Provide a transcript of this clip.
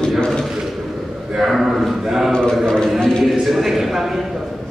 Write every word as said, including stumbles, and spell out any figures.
De armas, blindado, de caballería, etcétera. Un equipamiento.